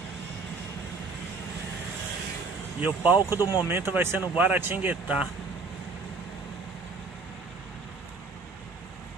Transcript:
E o palco do momento vai ser no Guaratinguetá.